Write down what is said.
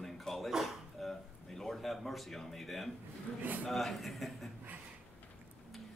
In college. May Lord have mercy on me then.